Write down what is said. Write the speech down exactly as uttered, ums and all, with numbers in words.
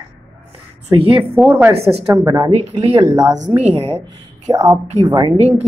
सो ये four wire system बनाने के लिए लाजमी है कि आपकी वाइंडिंग की।